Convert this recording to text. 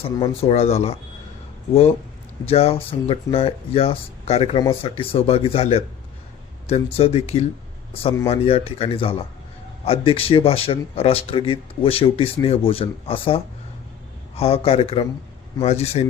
सन्मान सोहळा झाला व ज्या संघटना या कार्यक्रमासाठी सहभागी झाल्यात त्यांचा देखील सन्मान या ठिकाणी झाला. अध्यक्षीय भाषण, राष्ट्रगीत व शेवटी स्नेहभोजन असा हा कार्यक्रम माजी सैनिक.